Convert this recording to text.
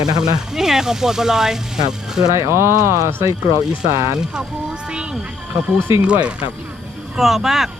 นะครับนะ นี่ไงของโปรดบัวลอย ครับ คืออะไร อ๋อไส้กรอกอีสาน ข้าวผู้ซิ่ง ข้าวพูซิ่งด้วยครับ กรอบมาก